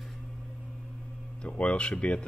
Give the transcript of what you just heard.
The oil should be at